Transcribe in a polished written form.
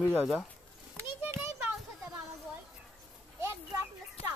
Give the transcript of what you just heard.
भी जाओ, जा। नीचे नहीं बाउंस होता मामा बॉल, एक ड्रॉप में स्टॉप।